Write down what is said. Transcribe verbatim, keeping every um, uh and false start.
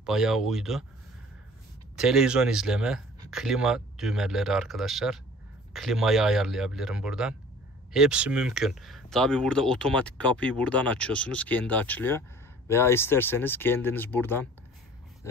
Bayağı uydu. Televizyon izleme, klima düğmeleri arkadaşlar. Klimayı ayarlayabilirim buradan. Hepsi mümkün. Tabi burada otomatik kapıyı buradan açıyorsunuz. Kendi açılıyor. Veya isterseniz kendiniz buradan.